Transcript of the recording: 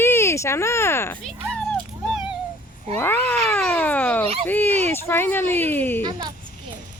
Fish, Anna. Wow, fish, finally. I'm not scared.